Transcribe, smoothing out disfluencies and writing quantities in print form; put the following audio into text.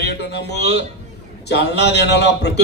पर्यटनामुळं चालना देणारा प्रकल्प.